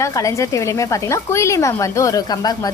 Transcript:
கலைஞர் டிவிலையுமே பார்த்தீங்கன்னா குயிலி மேம் வந்து ஒரு கம்பேக்.